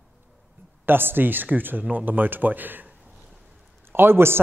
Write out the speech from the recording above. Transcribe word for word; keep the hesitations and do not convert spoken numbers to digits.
That's the scooter, not the motorbike. I was